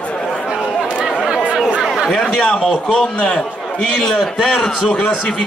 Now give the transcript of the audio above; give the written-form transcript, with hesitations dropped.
E andiamo con il terzo classificato.